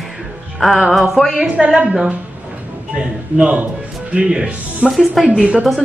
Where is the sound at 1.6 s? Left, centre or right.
Right.